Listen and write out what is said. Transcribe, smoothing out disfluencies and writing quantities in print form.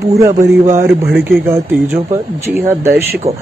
पूरा परिवार भड़केगा तेजो पर। जी हाँ दर्शकों।